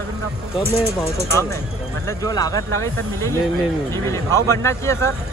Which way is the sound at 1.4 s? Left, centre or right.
Centre.